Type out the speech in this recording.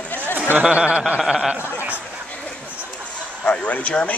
All right, you ready, Jeremy?